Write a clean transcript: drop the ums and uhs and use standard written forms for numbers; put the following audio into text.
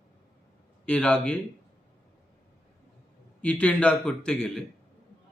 এর আগে ই-টেন্ডার করতে গেলে।